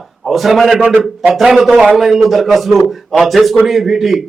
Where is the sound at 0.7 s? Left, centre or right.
Right.